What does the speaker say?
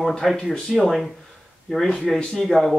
Going tight to your ceiling, your HVAC guy will